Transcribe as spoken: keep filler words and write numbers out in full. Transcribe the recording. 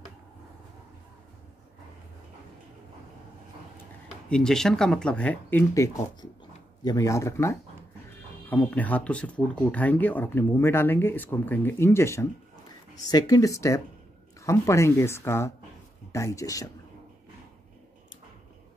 Ingestion का मतलब है intake of food, ये हमें याद रखना है। हम अपने हाथों से फूड को उठाएंगे और अपने मुंह में डालेंगे, इसको हम कहेंगे ingestion. Second step हम पढ़ेंगे इसका डाइजेशन।